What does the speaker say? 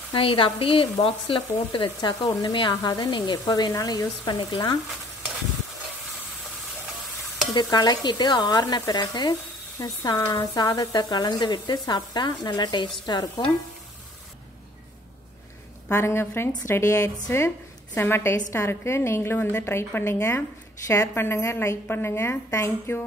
இது அப்படியே பாக்ஸில் போட்டு வச்சாக்கா ஒன்றுமே ஆகாது. நீங்கள் எப்போ வேணாலும் யூஸ் பண்ணிக்கலாம். இது கலக்கிட்டு ஆறின பிறகு சாதத்தை கலந்து விட்டு சாப்பிட்டா நல்லா டேஸ்ட்டாக இருக்கும். பாருங்கள் ஃப்ரெண்ட்ஸ், ரெடி ஆயிடுச்சு. செம்ம டேஸ்ட்டாக இருக்குது. நீங்களும் வந்து ட்ரை பண்ணுங்கள், ஷேர் பண்ணுங்கள், லைக் பண்ணுங்கள். Thank you.